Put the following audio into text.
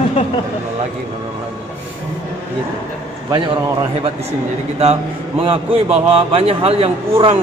Nol lagi, nol lagi. Gitu. Banyak orang-orang hebat di sini. Jadi kita mengakui bahwa banyak hal yang kurang.